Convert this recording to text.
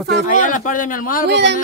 Ahí a la par de mi almohada.